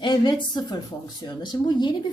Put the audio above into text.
Evet, sıfır fonksiyonu. Şimdi bu yeni bir